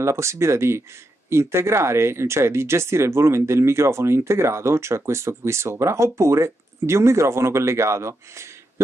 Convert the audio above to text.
La possibilità di integrare, cioè di gestire il volume del microfono integrato, cioè questo qui sopra, oppure di un microfono collegato.